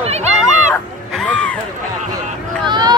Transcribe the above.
And they can put it back in.